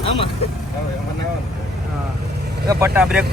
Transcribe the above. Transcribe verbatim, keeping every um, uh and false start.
આમાં હા. એ પટ્ટા બ્રેક.